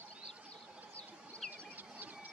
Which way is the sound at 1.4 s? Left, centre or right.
Centre.